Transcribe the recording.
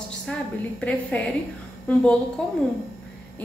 sabe? Ele prefere um bolo comum.